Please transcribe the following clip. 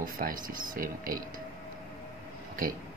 5, 6, 7, 8. Okay.